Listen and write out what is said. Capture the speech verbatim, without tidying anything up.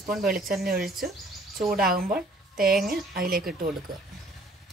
Spoon വെളിച്ചെണ്ണ ഒഴിച്ച് ചൂടാകുമ്പോൾ തേങ്ങ അതിലേക്ക് ഇട്ട് കൊടുക്കുക.